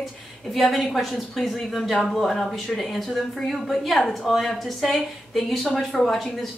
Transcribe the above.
If you have any questions, please leave them down below and I'll be sure to answer them for you. But yeah, that's all I have to say. Thank you so much for watching this.